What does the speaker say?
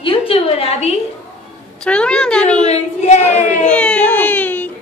You do it, Abby. Twirl around, Abby. Yay! Yay!